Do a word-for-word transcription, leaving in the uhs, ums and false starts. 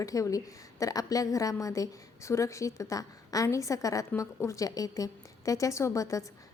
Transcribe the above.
ठेवली तर आपल्या घरामध्ये सुरक्षितता आणि सकारात्मक ऊर्जा येते. त्याच्यासोबतच.